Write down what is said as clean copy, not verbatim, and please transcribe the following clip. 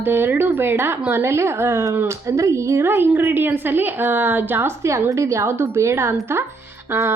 ಅದೆರಡೂ ಬೇಡ, ಮನೇಲೇ ಅಂದರೆ ಇರೋ ಇಂಗ್ರೀಡಿಯೆಂಟ್ಸಲ್ಲಿ ಜಾಸ್ತಿ ಅಂಗಡಿದು ಯಾವುದು ಬೇಡ ಅಂತ.